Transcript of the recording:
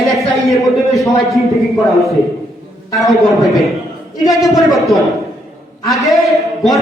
এর মাধ্যমে সবাই জিও ট্যাগিং করা হচ্ছে, তারাও ঘর পাইবেন। এটাই তো পরিবর্তন। আগে ঘর।